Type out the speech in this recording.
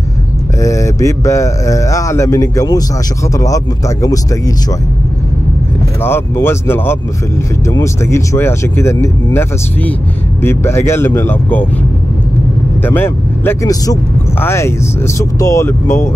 بيبقى أعلى من الجاموس عشان خاطر العظم بتاع الجاموس تقيل شوية. العظم، وزن العظم في الجاموس تقيل شوية، عشان كده النفس فيه بيبقى أقل من الأبقار. تمام. لكن السوق عايز، السوق طالب.